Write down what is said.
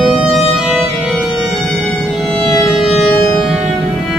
(no speech)